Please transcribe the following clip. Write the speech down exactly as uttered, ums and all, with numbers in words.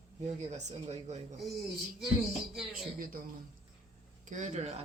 묘기가 쓴 거 이거 이거. 주기도문 교회를.